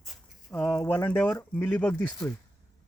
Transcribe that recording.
वलांड्यावर mealybug दिसतोय.